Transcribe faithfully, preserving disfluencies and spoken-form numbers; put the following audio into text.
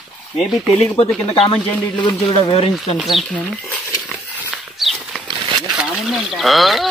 Maybe తెలియకపోతే కింద comment చేయండి, వీటి గురించి కూడా వివరించుతాను ఫ్రెండ్స్ నేను. పాముందా ఇంకా?